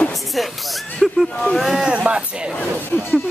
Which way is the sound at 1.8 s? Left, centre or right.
Right.